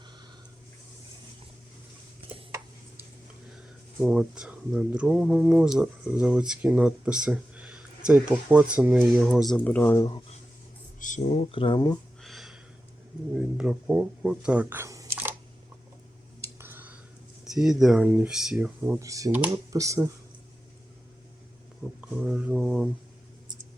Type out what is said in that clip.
От, на другому заводські надписи. Цей покоцаний, його забираю. Все окремо. Відбраковку. Так. Ці ідеальні всі. От всі надписи. Покажу вам.